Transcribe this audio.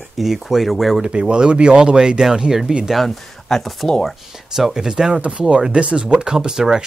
The equator, where would it be? Well, it would be all the way down here. It'd be down at the floor. So if it's down at the floor, this is what compass direction.